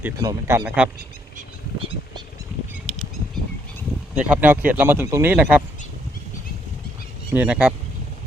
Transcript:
ติดถนนเหมือนกันนะครับ นี่ครับแนวเขตเรามาถึงตรงนี้นะครับ นี่นะครับ